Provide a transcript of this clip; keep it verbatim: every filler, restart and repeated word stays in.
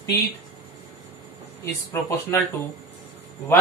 Speed is proportional to.